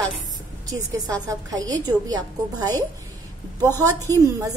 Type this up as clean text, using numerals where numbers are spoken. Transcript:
चीज के साथ आप खाइए, जो भी आपको भाए। बहुत ही मजा।